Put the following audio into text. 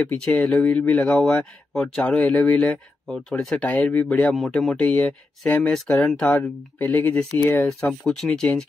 पीछे yellow wheel भी लगा हुआ है और चारों एलो व्हील है और थोड़े से टायर भी बढ़िया मोटे मोटे ही है। Same as current Thar पहले की जैसी है, सब कुछ नहीं चेंज।